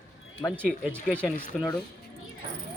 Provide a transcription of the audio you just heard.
మంచి ఎడ్యుకేషన్ ఇస్తున్నాడు.